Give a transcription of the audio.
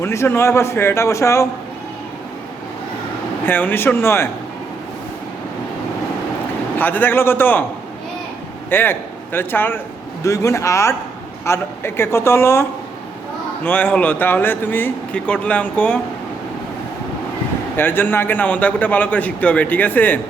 1909 বসবে, এটা বসাও। হ্যাঁ, 1909। হাতে থাকলো কত? 1। তাহলে 4 2 গুণ 8, আর একে কত হলো? 9 হলো। তাহলে তুমি কি করলে অঙ্ক? এর জন্য আগে নামতাগুটা ভালো করে শিখতে হবে, ঠিক আছে?